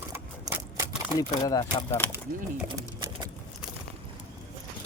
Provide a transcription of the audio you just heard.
Slip করে দাদা, সাবধান।